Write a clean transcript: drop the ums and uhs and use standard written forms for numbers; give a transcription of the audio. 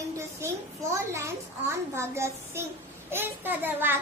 To sing four lines on Bhagat Singh. इस कदर।